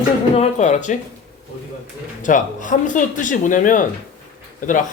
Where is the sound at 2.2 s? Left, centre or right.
Left.